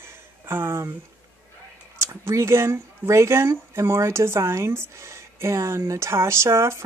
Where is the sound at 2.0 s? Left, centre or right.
Right.